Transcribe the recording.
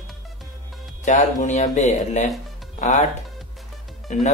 4 ગુણ્યા 2 એટલે 8.